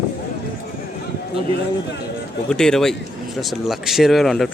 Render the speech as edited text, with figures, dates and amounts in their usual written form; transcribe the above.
1.20 friends, 1,20,000 అంటే.